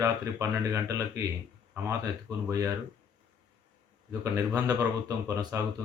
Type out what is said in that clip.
రాత్రి 12 గంటలకి అమాతం ఎత్తుకొని పోయారు. ఇది ఒక నిర్బంధ ప్రభుత్వం కొనసాగుతుంది.